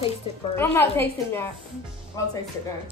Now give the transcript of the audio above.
Taste it first. I'm not tasting that. I'll taste it then.